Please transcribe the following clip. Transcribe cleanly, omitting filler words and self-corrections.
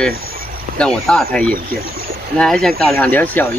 让我大开眼界，那还想搞两条小鱼。